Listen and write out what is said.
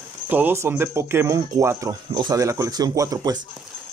Todos son de Pokémon 4, o sea, de la colección 4, pues.